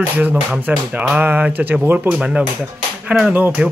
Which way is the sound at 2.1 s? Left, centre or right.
Centre.